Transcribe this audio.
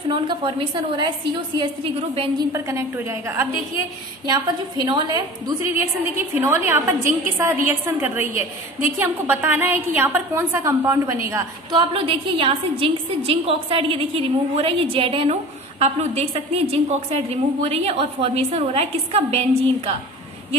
Phenol का formation हो रहा है, COCH3 group benzene पर कनेक्ट हो जाएगा। अब देखिए यहाँ पर जो फिनॉल है, दूसरी रिएक्शन देखिए, फिनॉल यहाँ पर जिंक के साथ रिएक्शन कर रही है। देखिए हमको बताना है कि यहाँ पर कौन सा कंपाउंड बनेगा। तो आप लोग देखिए यहाँ से जिंक से जिंक ऑक्साइड ये देखिए रिमूव हो रहा है, ये ZnO आप लोग देख सकते हैं, zinc oxide remove हो रही है और फॉर्मेशन हो रहा है किसका, बेंजीन का। ये।